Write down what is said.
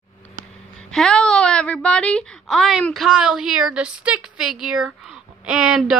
Hello everybody, I'm Kyle here, the stick figure, and